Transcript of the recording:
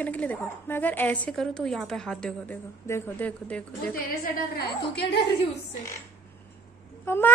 के लिए देखो, मैं अगर ऐसे करूँ तो यहाँ पे हाथ देखो देखो देखो देखो देखो देखो। तेरे से डर रहा है, तू क्या डर रही है उससे? मम्मा।